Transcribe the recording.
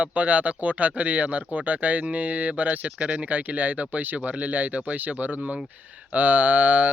बघा आता कोठा कधी येणार? कोठा काहींनी बऱ्याच शेतकऱ्यांनी काय केले आहे तर पैसे भरलेले आहेत. पैसे भरून मग.